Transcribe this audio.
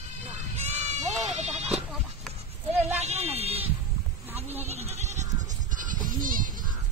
এটা লাগবে না।